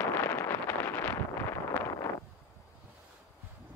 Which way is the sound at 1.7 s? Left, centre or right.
Left.